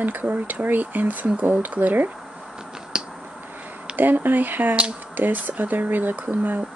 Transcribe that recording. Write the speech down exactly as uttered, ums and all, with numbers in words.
And Kiiroitori and some gold glitter. Then I have this other Rilakkuma.